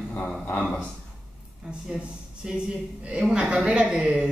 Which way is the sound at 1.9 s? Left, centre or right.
Centre.